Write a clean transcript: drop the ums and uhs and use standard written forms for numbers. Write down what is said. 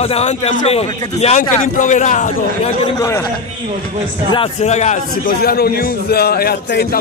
Davanti a me, mi ha anche rimproverato, mi ha anche rimproverato. Grazie ragazzi, Positano News è attenta.